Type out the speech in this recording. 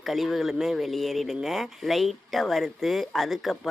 கழிவுகளுமே வெளியேறிடுங்க. லைட்டாக வறுத்து அதுக்கப்புறம்.